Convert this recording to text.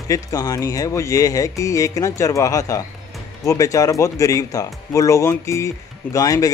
प्रचलित कहानी है वो ये है कि एक ना चरवाहा था, वो बेचारा बहुत गरीब था। वो लोगों की गायें।